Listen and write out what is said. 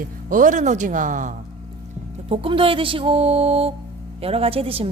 어른 오징어. 볶음도 해 드시고 여러 가지 해 드시면.